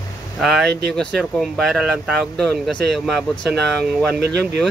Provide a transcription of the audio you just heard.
Hindi ko sure kung viral ang tawag doon kasi umabot siya ng 1 million views.